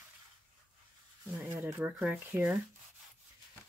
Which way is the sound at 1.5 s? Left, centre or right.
Right.